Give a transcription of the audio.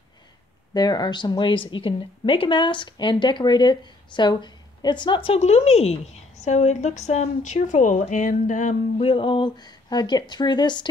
There are some ways that you can make a mask and decorate it so it's not so gloomy. So it looks cheerful, and we'll all get through this.